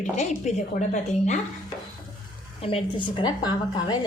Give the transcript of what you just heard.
இப்போ இதை கூட பார்த்திங்கன்னா நம்ம எடுத்து வச்சுக்கிற பாவக்காவை.